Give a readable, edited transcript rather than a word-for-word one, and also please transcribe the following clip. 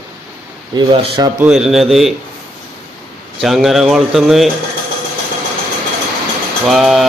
ഈ വർക്ക്ഷോപ്പ് വരുന്നത് ചങ്ങരംകുളത്തുനിന്ന്.